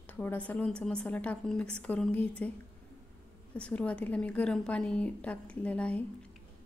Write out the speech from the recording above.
थोडासा लोणचं मसाला टाकून मिक्स करून घ्यायचे. तर सुरुवातीला मी गरम पाणी टाकलेलं आहे.